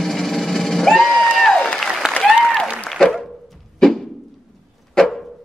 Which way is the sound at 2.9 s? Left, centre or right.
Centre.